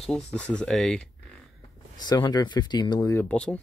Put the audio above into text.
This is a 750 milliliter bottle.